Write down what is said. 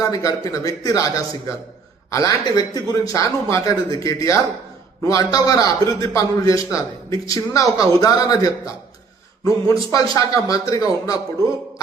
గడిపిన వ్యక్తి రాజాసింగ్ గారు. అలాంటి వ్యక్తి గురించి నువ్వు మాట్లాడింది కేటీఆర్? నువ్వు అంటావు కదా అభివృద్ధి పనులు చేసినా అని. నీకు చిన్న ఒక ఉదాహరణ చెప్తా. నువ్వు మున్సిపల్ శాఖ మంత్రిగా ఉన్నప్పుడు